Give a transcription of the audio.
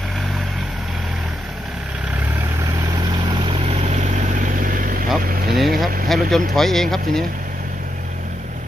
ครับทีนี้ครับให้รถยนต์ถอยเองครับทีนี้